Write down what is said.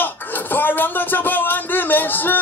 Far and go chop one dimension.